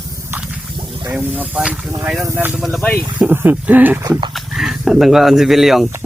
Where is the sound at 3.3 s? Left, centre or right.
Right.